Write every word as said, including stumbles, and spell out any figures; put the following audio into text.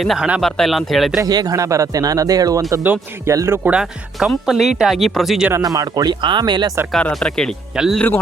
ಹಣ ಬರ್ತಾ ಇಲ್ಲ ಅಂತ ಹೇಳಿದರೆ ಹೇಗೆ ಹಣ ಬರುತ್ತೆ? ನಾನು ಅದೇ ಹೇಳುವಂಥದ್ದು, ಎಲ್ಲರೂ ಕೂಡ ಕಂಪ್ಲೀಟಾಗಿ ಪ್ರೊಸೀಜರನ್ನು ಮಾಡ್ಕೊಳ್ಳಿ, ಆಮೇಲೆ ಸರ್ಕಾರದ ಹತ್ರ ಕೇಳಿ. ಎಲ್ರಿಗೂ.